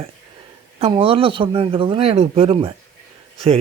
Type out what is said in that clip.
நான் முதல்ல சொன்னேங்கிறதுல எனக்கு பெருமை. சரி.